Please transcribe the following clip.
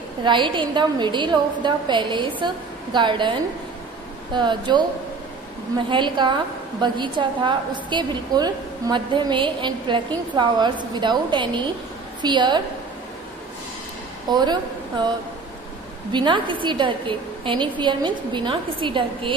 Right in the middle of the palace garden, जो महल का बगीचा था उसके बिल्कुल मध्य में, and plucking flowers without any fear, और बिना किसी डर के, any fear means बिना किसी डर के।